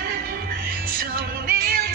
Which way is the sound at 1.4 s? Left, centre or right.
Right.